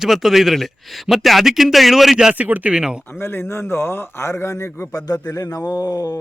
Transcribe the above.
ಬರ್ತದೆ ಇದರಲ್ಲಿ. ಮತ್ತೆ ಅದಕ್ಕಿಂತ ಇಳುವರಿ ಜಾಸ್ತಿ ಕೊಡ್ತೀವಿ ನಾವು. ಆಮೇಲೆ ಇನ್ನೊಂದು ಆರ್ಗಾನಿಕ್ ಪದ್ಧತಿಲಿ ನಾವು.